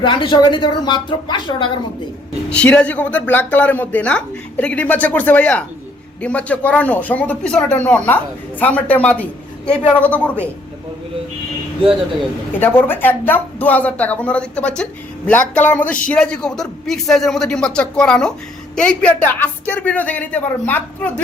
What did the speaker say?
Guarantee সহকারে নিতে পারবেন মাত্র 500 টাকার মধ্যে। সিরাজি কবুতর ব্ল্যাক কালারের মধ্যে না? এটা কি ডিম বাচ্চা করছে ভাইয়া? ডিম বাচ্চা করানো, সম্ভবত পিছনেটা নর না, সামনেরটা মাদি। এই পেয়ারা কত পড়বে? 2000 টাকা একদম। এটা পড়বে একদম 2000 টাকা। বন্ধুরা দেখতে পাচ্ছেন ব্ল্যাক কালার মধ্যে সিরাজি কবুতর বিগ সাইজের মধ্যে ডিম বাচ্চা করানো। এই পেয়ারটা আজকের ভিডিও থেকে নিতে পারবেন মাত্র।